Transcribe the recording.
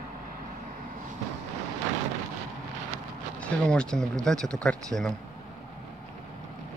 Все вы можете наблюдать эту картину.